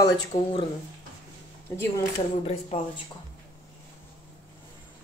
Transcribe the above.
Палочку в урну. Иди в мусор выбрось палочку.